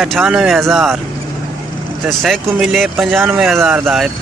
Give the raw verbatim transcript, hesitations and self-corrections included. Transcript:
अठानवे हज़ार ते सैकू मिले पंचानवे हज़ार दा।